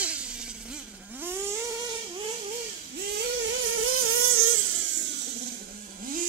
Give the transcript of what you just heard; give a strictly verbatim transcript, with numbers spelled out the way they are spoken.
(no speech)